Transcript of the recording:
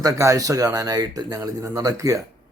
കാഴ്ച കാണാനായിട്ട് ഞങ്ങളിങ്ങനെ നടക്കുക.